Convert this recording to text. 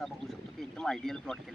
बघू शकतो की एकदम आयडियल प्लॉट केला.